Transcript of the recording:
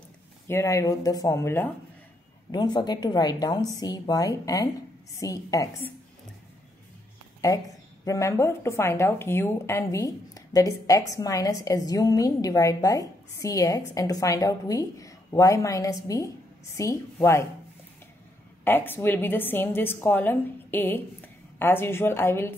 Here I wrote the formula. Don't forget to write down CY and CX. X, remember to find out U and V, that is X minus assumed mean divided by CX, and to find out V, Y minus B, CY. X will be the same this column. A, as usual, I will